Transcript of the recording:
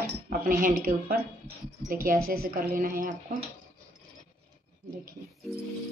अपने हैंड के ऊपर। देखिए ऐसे ऐसे कर लेना है आपको। देखिए।